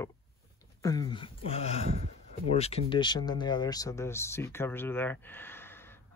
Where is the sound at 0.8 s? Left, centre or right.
Centre.